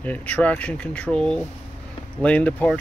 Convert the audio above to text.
Traction control, lane departure.